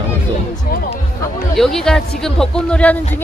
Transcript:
없어. 여기가 지금 벚꽃놀이 하는 중에.